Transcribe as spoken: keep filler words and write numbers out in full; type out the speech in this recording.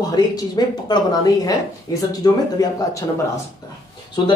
हर एक चीज में पकड़ बनानी है ये सब चीजों में, तभी आपका अच्छा नंबर आ सकता है। सो।